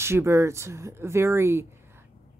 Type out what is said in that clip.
Schubert's very